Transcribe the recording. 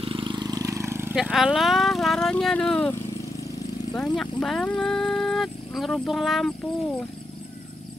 Ya Allah, laronnya tuh banyak banget ngerubung lampu.